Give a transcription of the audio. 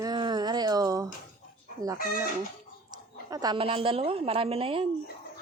Are oh. Laki na oh. Ah, tama na ang dalawa. Marami na yan.